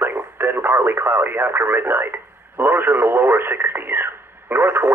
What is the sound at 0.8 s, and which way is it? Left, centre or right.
Speech, right.